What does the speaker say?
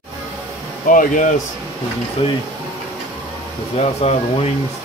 Alright guys, as you can see, this is outside of the wings.